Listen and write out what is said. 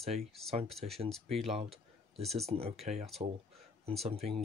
Say, sign petitions, be loud, this isn't okay at all, and something.